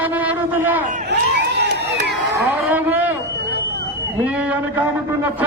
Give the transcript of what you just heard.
అడుగుతున్నా. ఆ రోజు మీ వెనకాముతున్న.